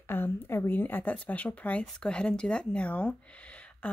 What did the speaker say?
a reading at that special price, go ahead and do that now.